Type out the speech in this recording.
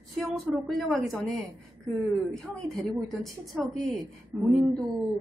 수용소로 끌려가기 전에 그 형이 데리고 있던 친척이 본인도